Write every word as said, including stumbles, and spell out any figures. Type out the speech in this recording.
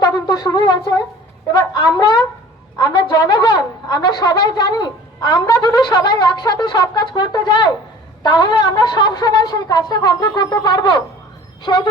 তদন্ত শুরু হয়েছে। এবার আমরা আমরা জনগণ, আমরা সবাই জানি, আমরা যদি সবাই একসাথে সব কাজ করতে যাই, তাহলে আমরা সব সময় সেই কাজটা কমপ্লিট করতে পারবো। সেই।